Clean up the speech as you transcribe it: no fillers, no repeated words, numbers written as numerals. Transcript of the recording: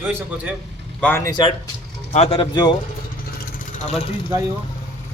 જોઈ શકો છો બહારની સાઈડ, આ તરફ જો, આ બધી જ ગાયો.